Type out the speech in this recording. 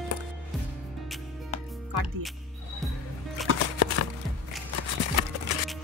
काट दिए।